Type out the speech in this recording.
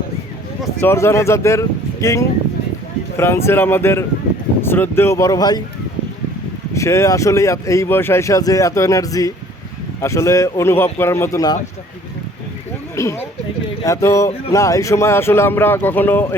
চরজানাজাতের king, ফ্রান্সের আমাদের শ্রদ্ধেয় বড় ভাই। সে আসলে এই বয়সে এসে যে এত এনার্জি আসলে অনুভব করার মতো না, এত না। এই সময় আসলে আমরা কখনো।